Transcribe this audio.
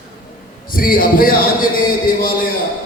ಶ್ರೀ ಅಭಯ ಆಂಜನೇಯ ದೇವಾಲಯ.